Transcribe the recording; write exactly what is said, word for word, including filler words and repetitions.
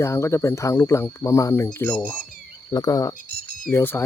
ยางก็จะเป็นทางลูกรังประมาณ หนึ่ง กิโล แล้วก็ เลี้ยวซ้าย